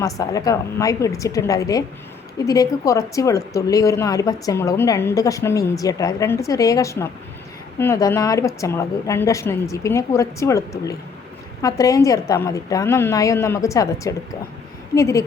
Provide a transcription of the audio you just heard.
മസാല ഒക്കെ നന്നായി പിടിച്ചിട്ടുണ്ട് അതിൽ. ഇതിലേക്ക് കുറച്ച് വെളുത്തുള്ളി, ഒരു 4 പച്ചമുളകും 2 കഷ്ണം ഇഞ്ചി കേട്ടോ, 2 ചെറിയ കഷ്ണം, എന്നതാ 4 പച്ചമുളക്, 2 കഷ്ണം ഇഞ്ചി, പിന്നെ കുറച്ച് വെളുത്തുള്ളി, അത്രയും ചേർത്താൽ മതി കേട്ടോ. നന്നായി ഒന്ന് നമുക്ക് ചതച്ചെടുക്കുക. ഇനി ഇതിലേക്ക്